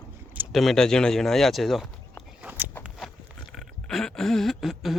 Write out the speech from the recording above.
ટમેટા ઝીણા ઝીણા આવ્યા છે જો.